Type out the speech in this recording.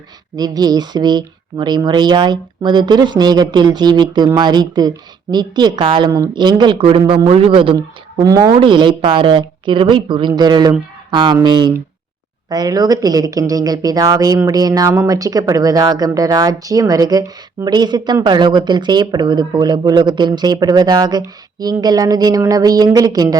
திவ்ய இயேசுவே, முறை முறையாய் உமது திரு சிநேகத்தில் ஜீவித்து மரித்து நித்திய காலமும் எங்கள் குடும்பம் முழுவதும் உம்மோடு இளைப்பாற கிருபை புரிந்தருளும். ஆமேன். பரலோகத்தில் இருக்கின்ற எங்கள் பிதாவே, உம்முடைய நாமம் அர்ச்சிக்கப்படுவதாக. உம்முடைய ராஜ்யம் வருக. உம்முடைய சித்தம் பரலோகத்தில் செய்யப்படுவது போல பூலோகத்திலும் செய்யப்படுவதாக. எங்கள் அனுதின உணவை எங்களுக்கு இன்று.